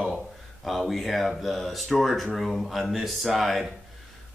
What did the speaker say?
We have the storage room on this side.